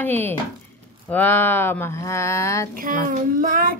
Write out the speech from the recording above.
Hi. Wow, mahat. Kama.